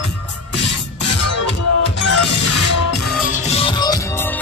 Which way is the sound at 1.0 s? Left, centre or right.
Left.